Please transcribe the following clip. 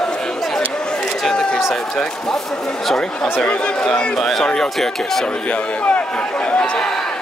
Excuse me. Do you have the cage side check? Sorry? I'm sorry. Sorry, okay, sorry. Yeah, okay. Yeah.